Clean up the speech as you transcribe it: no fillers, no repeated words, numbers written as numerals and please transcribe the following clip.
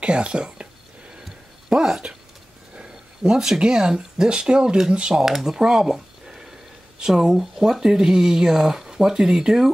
Cathode. But once again, this still didn't solve the problem. So what did he do?